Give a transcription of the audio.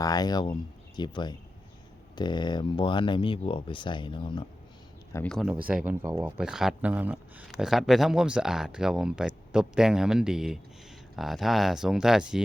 ายครับผม เก็บไว้ แต่บ่ทันได้มีผู้เอาไปใช้นะครับเนาะ ถ้ามีคนเอาไปใช้เพิ่นก็เอาออกไปขัดนะครับเนาะ ไปขัดไปทำความสะอาดครับผม ไปตกแต่งให้มันดี ทาสงทาสี